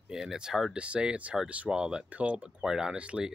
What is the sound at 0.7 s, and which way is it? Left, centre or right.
Speech, right.